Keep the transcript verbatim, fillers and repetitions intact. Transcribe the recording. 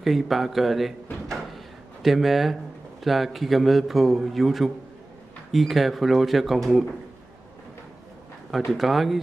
Kan I bare gøre det. Dem af jer, der kigger med på YouTube, I kan få lov til at komme ud. Og det er gratis.